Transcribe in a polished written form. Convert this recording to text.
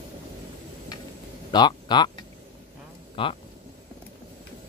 Đó, có. Có.